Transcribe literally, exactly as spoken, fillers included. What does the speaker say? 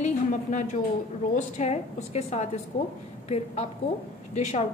हम अपना जो रोस्ट है उसके साथ इसको फिर आपको डिश आउट।